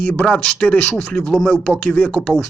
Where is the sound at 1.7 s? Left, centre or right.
Left.